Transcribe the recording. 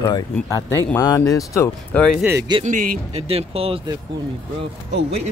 All right, I think mine is too. All right, here, get me and then pause that for me, bro. Oh, wait.